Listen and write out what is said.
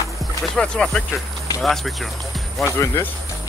That's where I took my picture. My last picture. I was doing this.